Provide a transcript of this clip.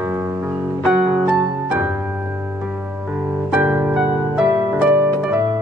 (no speech)